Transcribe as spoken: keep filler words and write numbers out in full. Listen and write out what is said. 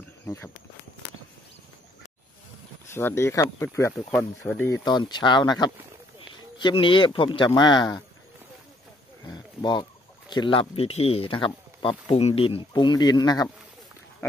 นี่ครับ สวัสดีครับเพื่อนๆทุกคน สวัสดีตอนเช้านะครับ คลิปนี้ผมจะมา บอกเคล็ดลับวิธีนะครับ ปรับปรุงดินปรุงดินนะครับ